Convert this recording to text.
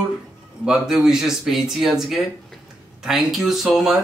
Birthday wishes পেয়েছি আজকে। Thank you so much.